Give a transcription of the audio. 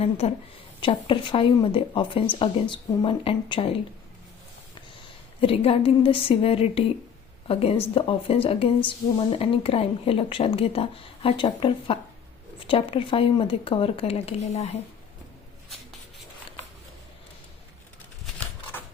नंतर chapter 5मध्ये offence against woman and child. Regarding the severity against the offence against woman आणि crime हे लक्षात घेता हा चॅप्टर 5मध्ये कवर केला गेलेला आहे.